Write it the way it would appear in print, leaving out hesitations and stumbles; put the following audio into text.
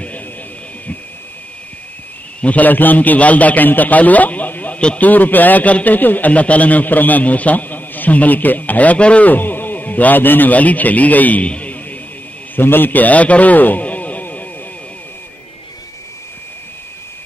मूसा अलैहिस्सलाम की वालदा का इंतकाल हुआ तो तूर पे आया करते थे। अल्लाह ताला ने फरमाया, मूसा संभल के आया करो, दुआ देने वाली चली गई, संभल के आया करो।